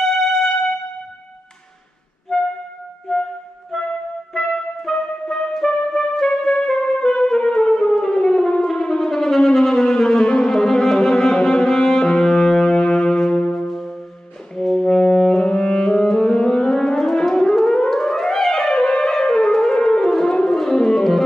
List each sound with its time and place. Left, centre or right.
2.3 s music: centre
4.9 s music: left
5.5 s music: centre
14.5 s brass instrument: centre
20.5 s music: centre